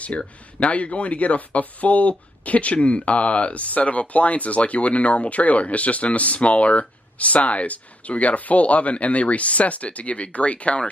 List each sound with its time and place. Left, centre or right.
0.6 s speech: left